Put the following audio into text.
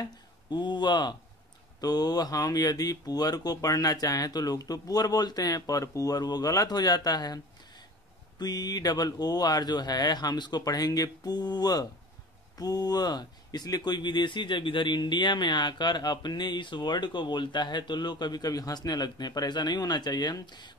उ। तो हम यदि पुअर को पढ़ना चाहें तो लोग तो पुअर बोलते हैं, पर पुअर वो गलत हो जाता है। POOR जो है हम इसको पढ़ेंगे पुअर, पुअर। इसलिए कोई विदेशी जब इधर इंडिया में आकर अपने इस वर्ड को बोलता है तो लोग कभी कभी हंसने लगते हैं, पर ऐसा नहीं होना चाहिए।